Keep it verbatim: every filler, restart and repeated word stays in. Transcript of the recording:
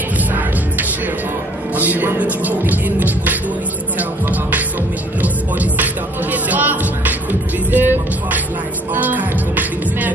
Silence, chill. I mean, why would you hold it in when you got stories to tell about so many lost odysseys stuck on the shelf? Quick visit my past lives, archive on things you